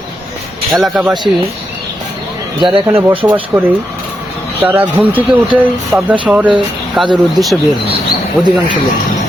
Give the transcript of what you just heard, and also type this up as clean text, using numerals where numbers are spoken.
এলাকাবাসী যারা এখানে বসবাস করে তারা ঘুম থেকে উঠেই পাবনা শহরে কাজের উদ্দেশ্যে বের হয় অধিকাংশ লোক।